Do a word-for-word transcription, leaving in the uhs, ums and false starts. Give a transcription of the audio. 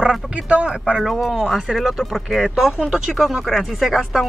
Ahorrar poquito para luego hacer el otro, porque todo junto, chicos, no crean, si se gasta.